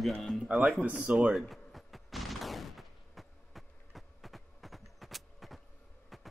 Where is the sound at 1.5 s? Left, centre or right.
Centre.